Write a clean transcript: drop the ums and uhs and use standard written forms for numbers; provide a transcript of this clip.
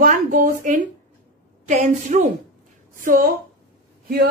1 goes in tens room. So here